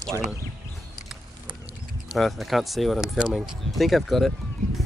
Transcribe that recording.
Do you wanna? I can't see what I'm filming. I think I've got it.